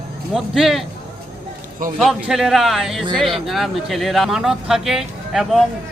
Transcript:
মধ্যে সব ছেলেরা এসে, ছেলেরা মানত থাকে এবং।